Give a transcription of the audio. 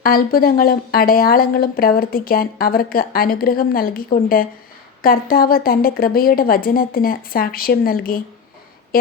അത്ഭുതങ്ങളും അടയാളങ്ങളും പ്രവർത്തിക്കാൻ അവർക്ക് അനുഗ്രഹം നൽകിക്കൊണ്ട് കർത്താവ് തന്റെ കൃപയുടെ വചനത്തിന് സാക്ഷ്യം നൽകി.